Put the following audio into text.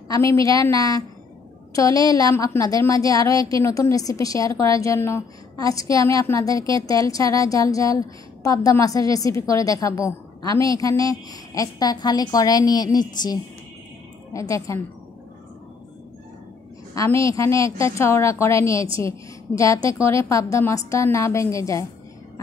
আমি মিরানা চলে এলাম আপনাদের মাঝে আরও একটি নতুন রেসিপি শেয়ার করার জন্য। আজকে আমি আপনাদেরকে তেল ছাড়া ঝাল ঝাল পাবদা মাছের রেসিপি করে দেখাবো। আমি এখানে একটা খালি কড়াই নিয়ে নিচ্ছি, দেখেন আমি এখানে একটা চওড়া কড়াই নিয়েছি যাতে করে পাবদা মাছটা না ভেঙে যায়।